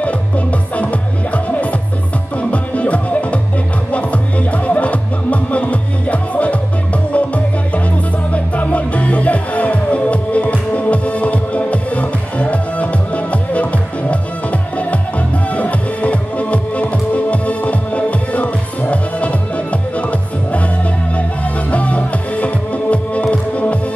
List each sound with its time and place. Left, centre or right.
0.0 s music: left